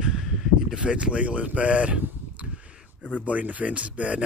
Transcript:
In defence, legal is bad. Everybody in defence is bad.